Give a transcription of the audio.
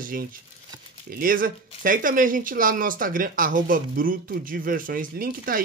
Gente. Beleza? Segue também a gente lá no nosso Instagram, @brutodiversões. Link tá aí.